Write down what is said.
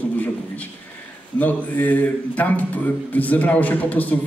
Dużo mówić. No, tam zebrało się po prostu.